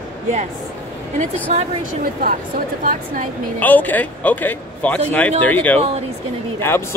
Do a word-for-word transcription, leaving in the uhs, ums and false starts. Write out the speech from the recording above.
Yes. And it's a collaboration with Fox, so it's a Fox knife made in Oh, okay, okay. Fox knife, so you know the there you go. Quality's gonna be there. Absolutely.